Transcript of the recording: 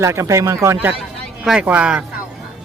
ลาดกำแพงเมืองคอนจะใกล้กว่า